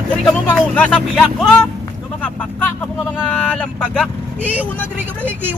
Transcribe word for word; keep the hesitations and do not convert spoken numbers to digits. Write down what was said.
Diri ka mo mauna sa piyak ko. Dumakapaka ka mo nga mga lampagak. Iuna diri ka lagi.